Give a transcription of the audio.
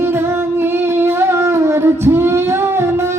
রঙে আর ছেও না।